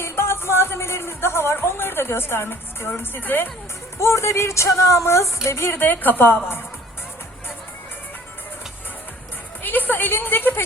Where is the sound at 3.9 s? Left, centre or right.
Left.